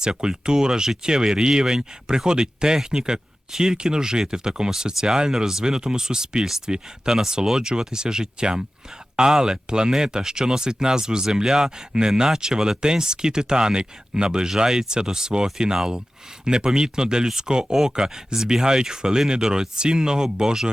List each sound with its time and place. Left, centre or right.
0.0 s speech: centre